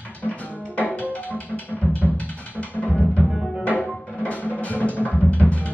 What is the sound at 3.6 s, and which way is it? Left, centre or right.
Music, left.